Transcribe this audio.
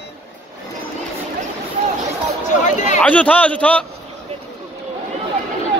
아주 좋다, 좋다.